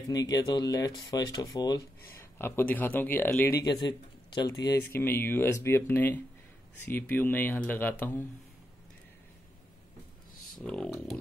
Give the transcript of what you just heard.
नहीं किया तो let's first of all आपको दिखाता हूँ कि एलईडी कैसे चलती है। इसकी मैं यूएसबी अपने सीपीयू में यहाँ लगाता हूँ। सो।